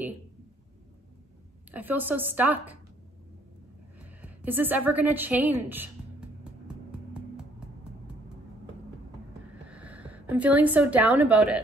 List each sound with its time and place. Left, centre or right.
1.7 s speech: centre
4.0 s a woman's voice: centre
6.9 s music: centre
9.7 s a woman's voice: centre